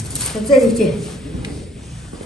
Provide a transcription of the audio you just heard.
从这里剪。